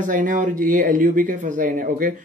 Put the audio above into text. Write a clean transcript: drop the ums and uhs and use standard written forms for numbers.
Sign है और ये LUB का साइन है, ओके।